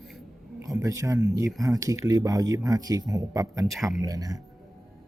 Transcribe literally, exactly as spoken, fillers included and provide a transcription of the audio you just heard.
Compression ยี่สิบห้า คลิก Rebound ยี่สิบห้า คลิกโอ้โห ปรับกันฉ่ำเลยนะฮะ